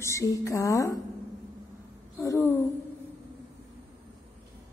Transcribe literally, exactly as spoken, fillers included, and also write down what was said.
શિકારું.